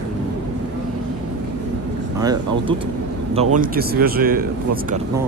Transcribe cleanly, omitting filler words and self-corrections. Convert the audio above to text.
А вот тут довольно-таки свежий плацкарт. Но